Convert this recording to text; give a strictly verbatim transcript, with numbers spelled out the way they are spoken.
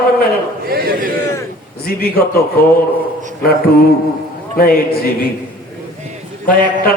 বলেন না কেন? জিবি কত? ফোর না টু না এইট জিবি? একটা।